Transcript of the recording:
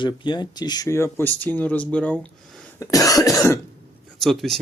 G5, ті, що я постійно розбирав. 580.